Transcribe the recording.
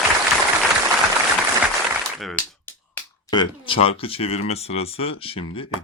Evet. Evet, çarkı çevirme sırası şimdi.